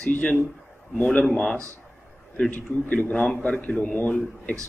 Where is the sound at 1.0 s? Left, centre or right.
Centre.